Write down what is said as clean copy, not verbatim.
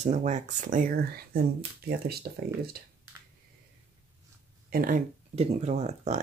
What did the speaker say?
In the wax layer than the other stuff I used. And I didn't put a lot of thought.